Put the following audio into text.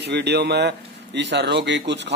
इस वीडियो में इस हर्रो की कुछ।